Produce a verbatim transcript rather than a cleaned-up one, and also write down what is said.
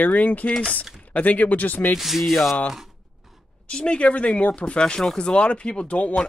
Carrying case. I think it would just make the, uh, just make everything more professional, 'cause a lot of people don't want